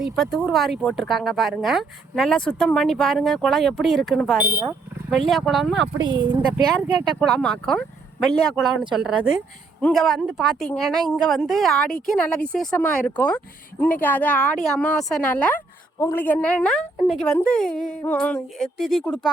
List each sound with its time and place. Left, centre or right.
0.0 s speech: centre
6.0 s speech: centre
7.2 s speech: centre
9.0 s speech: centre